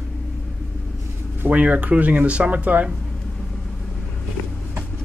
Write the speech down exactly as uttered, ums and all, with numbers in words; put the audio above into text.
For when you are cruising in the summertime.